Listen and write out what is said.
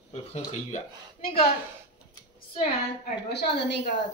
会喷很远。那个虽然耳朵上的那个。